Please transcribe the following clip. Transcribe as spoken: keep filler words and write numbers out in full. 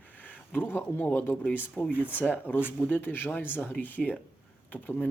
Друга умова доброї сповіді – це розбудити жаль за гріхи. Тобто ми